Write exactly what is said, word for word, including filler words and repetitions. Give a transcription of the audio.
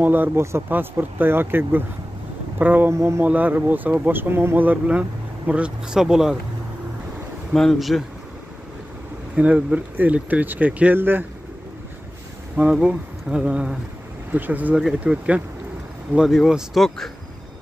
Muammolar bo'lsa, pasportda yoki права muammolari bo'lsa va boshqa muammolar bilan murojaat qilsa bo'ladi. Mana уже yana bir электричка keldi. Mana bu o'sha sizlarga aytib o'tgan Vladivostok.